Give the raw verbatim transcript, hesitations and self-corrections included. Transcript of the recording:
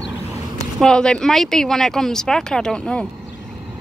Well, it might be when it comes back, I don't know.